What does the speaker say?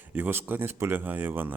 Його складність полягає в